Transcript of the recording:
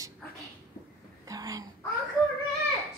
Okay. Go run. Uncle Rich!